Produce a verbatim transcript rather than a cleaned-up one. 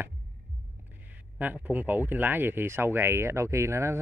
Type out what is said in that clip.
Đó, phun phủ trên lá gì thì sâu gầy đôi khi nó.